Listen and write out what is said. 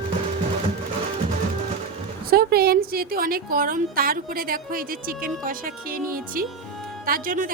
So friends, যেহেতু অনেক গরম, তার উপরে দেখো এই যে চিকেন কষা খেয়ে নিয়েছি, তার জন্য।